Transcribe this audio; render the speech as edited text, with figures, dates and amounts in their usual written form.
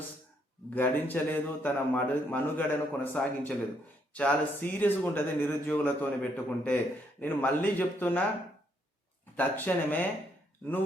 గడించలేదు, తన మనుగడను కొనసాగించలేదు. చాలా సీరియస్గా ఉంటుంది నిరుద్యోగులతోని పెట్టుకుంటే. నేను మళ్ళీ చెప్తున్నా, తక్షణమే నువ్వు.